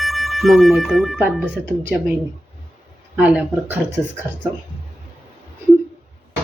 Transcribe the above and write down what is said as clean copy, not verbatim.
मग नाही तर मग पाहत बसा तुमच्या बहिणी आल्यावर खर्चच खर्च.